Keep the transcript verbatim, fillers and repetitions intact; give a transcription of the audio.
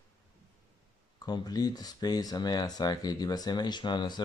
Complete space، ئەمە یاساکەیتی، بەس ئێمە ئیشمان لەسەر.